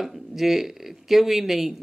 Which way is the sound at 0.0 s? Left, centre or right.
Centre.